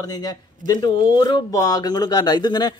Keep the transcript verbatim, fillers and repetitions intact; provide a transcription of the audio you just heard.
പറഞ്ഞു കഴിഞ്ഞാൽ ഇതിന്റെ ഓരോ ഭാഗങ്ങളും കാരണം ഇതിങ്ങനെ.